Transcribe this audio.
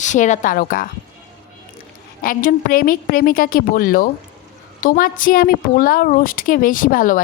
সেরা তারকা। একজন প্রেমিক প্রেমিকাকে বলল, তোমার চেয়ে আমি পোলাও রোস্টকে বেশি ভালোবাসি।